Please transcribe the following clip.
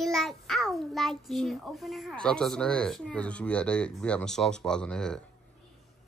Like, I don't like you. She opened her Stop touching her head because if she be having soft spots on her head.